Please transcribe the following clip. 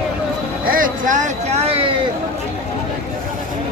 ए चाय चाय।